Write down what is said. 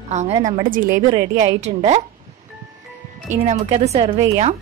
അങ്ങനെ നമ്മുടെ ജിലേബി റെഡി ആയിട്ടുണ്ട്. ഇനി നമുക്കത് സെർവ് ചെയ്യാം.